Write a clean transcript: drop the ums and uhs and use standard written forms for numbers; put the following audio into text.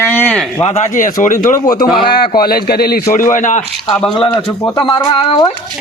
વાત સાચી છે. છોડી થોડું પોતું મારે કોલેજ કરેલી છોડી હોય ને આ બંગલા પોતા મારવા આવ્યા હોય.